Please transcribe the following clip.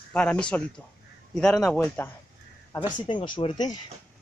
Para mí solito y dar una vuelta. A ver si tengo suerte.